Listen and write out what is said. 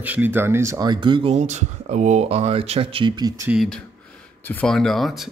Actually done is I Googled or I ChatGPT'd to find out.